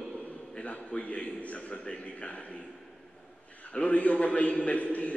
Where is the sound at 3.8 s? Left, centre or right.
Left.